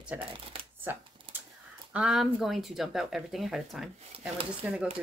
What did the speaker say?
Today. So I'm going to dump out everything ahead of time, and we're just going to go through.